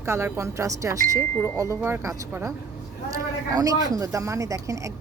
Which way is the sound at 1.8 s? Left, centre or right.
Right.